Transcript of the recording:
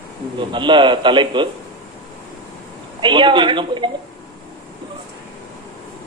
இது ஒரு நல்ல தலைப்பு. ஐயா வந்துட்டு இன்னும்.